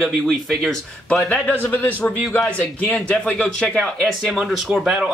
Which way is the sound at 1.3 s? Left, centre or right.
Centre.